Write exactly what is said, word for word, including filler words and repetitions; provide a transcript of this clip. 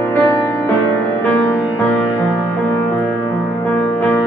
(no speech)